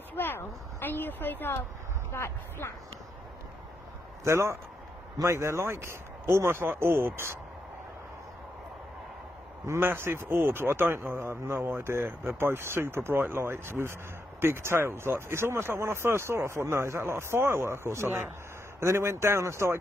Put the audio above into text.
As well, and UFOs are like flat. They're like, mate, they're like, almost like orbs. Massive orbs. I don't know, I have no idea. They're both super bright lights with big tails. Like, it's almost like when I first saw it, I thought, no, is that like a firework or something? Yeah. And then it went down and started